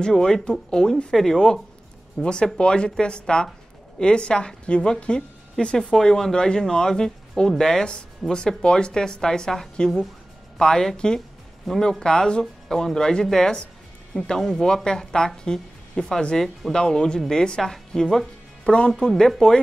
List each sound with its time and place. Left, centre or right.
0.0 s a woman's voice: centre
11.1 s music: centre
12.0 s speech: centre